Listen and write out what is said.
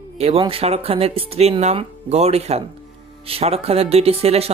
এবং শাহরুখ খানের স্ত্রীর নাম গৌরী খান। শাহরুখ খানের দুইটি ছেলে।